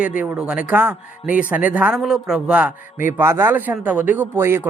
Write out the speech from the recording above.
దేవుడు గనుక నీ సన్నిధానములో ప్రభువా మీ పాదాల చెంత ఒదిగిపోయి.